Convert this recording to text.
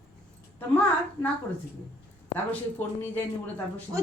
তা মার না করেছে কি? তারপর সেই ফোন নিয়ে যায়নি বলে তারপর।